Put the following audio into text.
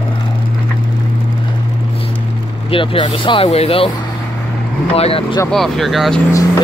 Get up here on this highway though. I'm probably gonna have to jump off here, guys.